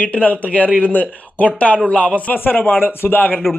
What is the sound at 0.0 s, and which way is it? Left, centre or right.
A man's voice, left.